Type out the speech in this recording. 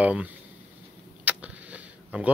I'm going.